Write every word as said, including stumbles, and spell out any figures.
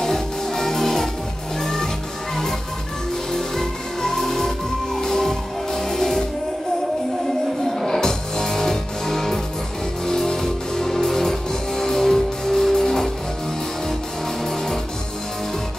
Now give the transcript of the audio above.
(no speech)